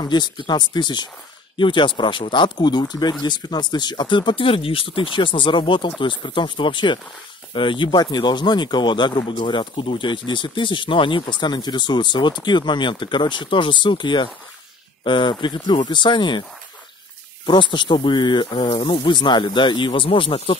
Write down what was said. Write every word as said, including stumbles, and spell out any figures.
десять-пятнадцать тысяч, и у тебя спрашивают, а откуда у тебя эти десять-пятнадцать тысяч? А ты подтверди, что ты их честно заработал, то есть при том, что вообще э, ебать не должно никого, да, грубо говоря, откуда у тебя эти десять тысяч, но они постоянно интересуются. Вот такие вот моменты. Короче, тоже ссылки я э, прикреплю в описании, просто чтобы, э, ну, вы знали, да, и, возможно, кто-то